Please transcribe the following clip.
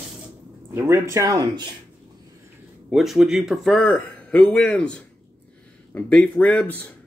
The rib challenge. Which would you prefer? Who wins? Beef ribs?